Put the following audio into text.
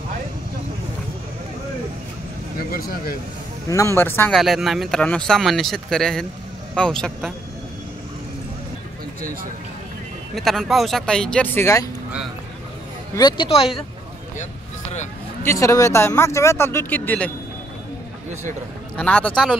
Number सांगायला. Number सांगायला येत नाही मित्रांनो, सामान्य शेतकरी आहेत, पाहू शकता. 85. मित्रांनो, पाहू शकता ही जर्सी गाय. वेत किती आहे हिचं? तिसरं. तिसरं वेत आहे. मागच्या वेताला दूध किती दिलंय? 20 लिटर. आणि आता चालू.